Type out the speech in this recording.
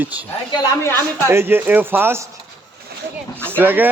এই যে এ first, second.